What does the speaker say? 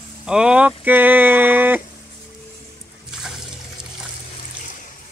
Oke.